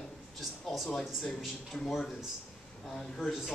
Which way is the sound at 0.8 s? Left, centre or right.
Centre.